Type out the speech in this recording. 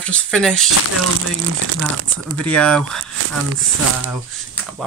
I've just finished filming that video, and so yeah,